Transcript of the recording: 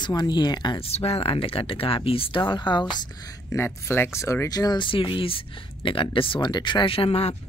This one here as well, and they got the Gabby's Dollhouse Netflix original series. They got this one, the Treasure Map.